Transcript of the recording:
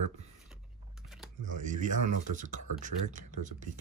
No, Eevee. I don't know if that's a card trick. There's a Pikachu.